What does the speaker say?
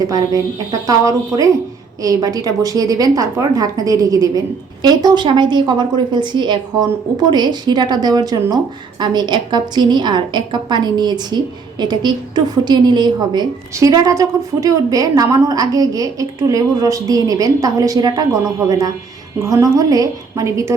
পারবেন। একটা তাওয়ার উপরে এই বাটিটা বসিয়ে দেবেন, তারপর ঢাকনা দিয়ে ঢেকে দেবেন। এই তো সেমাই দিয়ে কভার করে ফেলছি। এখন উপরে শিরাটা দেওয়ার জন্য আমি 1 কাপ চিনি আর 1 কাপ পানি নিয়েছি। এটাকে একটু ফুটিয়ে নিলেই হবে। শিরাটা যখন ফুটে উঠবে, নামানোর আগে আগে একটু লেবুর রস দিয়ে নেবেন, তাহলে শিরাটা ঘন হবে না। ঘন হলে মানে ভিতরে।